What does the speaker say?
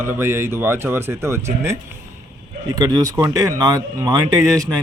45 watch hours అయితే వచ్చింది. ఇక్కడ చూసుకుంటే నా మానిటైజేషన్.